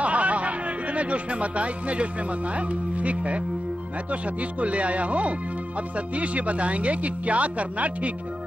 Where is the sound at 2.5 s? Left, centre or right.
Right.